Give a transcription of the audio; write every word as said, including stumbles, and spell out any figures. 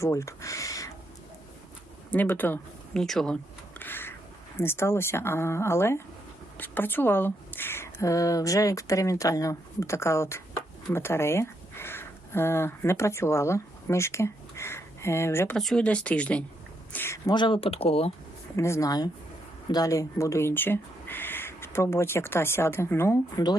Вольт. Нібито нічого не сталося, а, але спрацювало. Е, вже експериментально така от батарея е, не працювала мишки. Е, вже працює десь тиждень. Може, випадково, не знаю. Далі буду інші спробувати, як та сяде. Ну, досі.